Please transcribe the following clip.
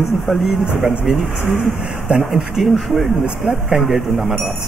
Verliehen, zu ganz wenig Zinsen. Dann entstehen Schulden, es bleibt kein Geld unter Matratze.